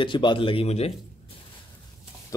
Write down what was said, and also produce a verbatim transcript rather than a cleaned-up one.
अच्छी बात लगी मुझे।